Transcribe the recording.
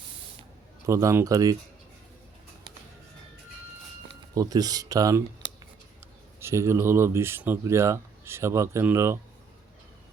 প্রদানকারী প্রতিষ্ঠান, সেগুলো হলো বিষ্ণুপ্রিয়া সেবা কেন্দ্র।